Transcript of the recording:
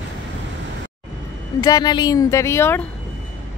Ya en el interior.